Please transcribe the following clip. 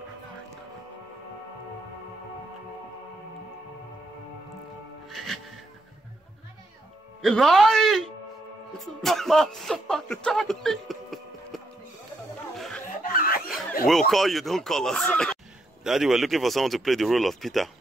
Eli! We'll call you, don't call us. Daddy, we're looking for someone to play the role of Peter.